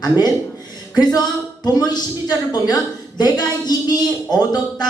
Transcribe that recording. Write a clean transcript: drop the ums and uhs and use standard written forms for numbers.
아멘. 그래서 본문 12절을 보면 내가 이미 얻었다.